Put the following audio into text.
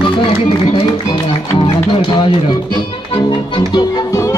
Toda la gente que está ahí, a la altura del caballero.